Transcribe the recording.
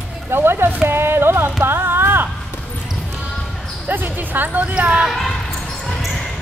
有位就射，攞籃板啊！一線節鏟多啲啊！